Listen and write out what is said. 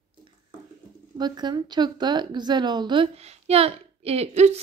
Bakın çok da güzel oldu. Yani 3